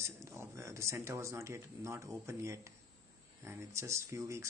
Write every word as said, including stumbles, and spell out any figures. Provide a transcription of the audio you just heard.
The center was not yet not open yet, and it's just few weeks.